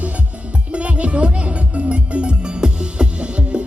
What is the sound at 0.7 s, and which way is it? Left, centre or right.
Music, right.